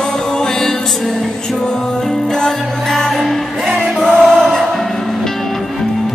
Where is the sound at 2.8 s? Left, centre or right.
Centre.